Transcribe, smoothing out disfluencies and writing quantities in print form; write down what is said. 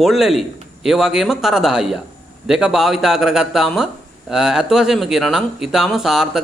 පොල්ලෙලි ඒ වගේම කරදහයියා දෙක භාවිතා කරගත්තාම ඇත්ත වශයෙන්ම කියනවා නම් ඉතාම සාර්ථක.